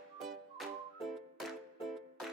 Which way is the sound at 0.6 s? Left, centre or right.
Centre.